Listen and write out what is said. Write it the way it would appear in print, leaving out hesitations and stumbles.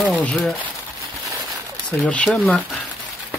Уже совершенно.